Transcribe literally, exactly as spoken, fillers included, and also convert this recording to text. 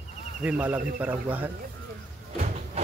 भी माला भी पड़ा हुआ है।